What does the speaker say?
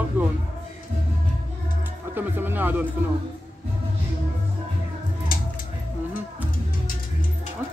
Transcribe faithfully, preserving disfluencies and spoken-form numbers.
Up down. I tell me say I'm not done for now. Mm-hmm.